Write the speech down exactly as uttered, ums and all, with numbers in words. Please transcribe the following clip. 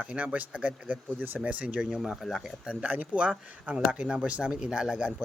Lucky numbers agad-agad po dyan sa messenger nyo, mga kalaki. At tandaan nyo po ah, ang lucky numbers namin inaalagaan po.